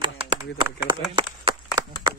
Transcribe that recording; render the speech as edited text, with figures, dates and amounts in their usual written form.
ಮುಗಿತು ಕೆಲಸ.